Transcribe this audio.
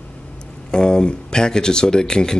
Package it so that it can